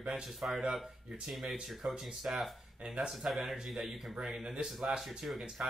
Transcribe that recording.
Bench is fired up, your teammates, your coaching staff, and that's the type of energy that you can bring. And then this is last year too against Kyle.